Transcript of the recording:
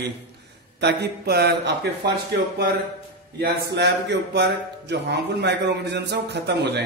ताकि आपके फर्श के ऊपर या स्लैब के ऊपर जो harmful micro organisms है वो खत्म हो जाए।